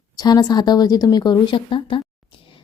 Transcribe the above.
छान असं हातावरती तुम्ही करू शकता.